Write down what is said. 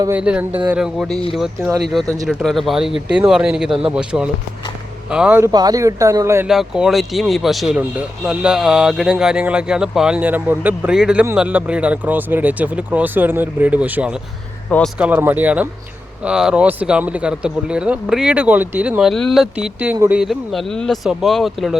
രണ്ട് നേരം കൂടി 24-25 ലിറ്റർ വരെ പാല് കിട്ടിയെന്ന് പറഞ്ഞ് എനിക്ക് തന്ന പശുവാണ്. ആ ഒരു പാല് കിട്ടാനുള്ള എല്ലാ ക്വാളിറ്റിയും ഈ പശുവിലുണ്ട്. നല്ല അകിടും കാര്യങ്ങളൊക്കെയാണ്, പാൽ ഞരമ്പുണ്ട്. ബ്രീഡിലും നല്ല ബ്രീഡാണ്. Cross breed, HFൽ cross വരുന്ന ഒരു ബ്രീഡ് പശുവാണ്. റോസ് കളർ മടിയാണ്, റോസ് കാമ്പിൽ കറുത്ത പുള്ളി വരുന്ന ബ്രീഡ് ക്വാളിറ്റിയിൽ നല്ല തീറ്റയും കുടിയിലും നല്ല സ്വഭാവത്തിലുള്ള.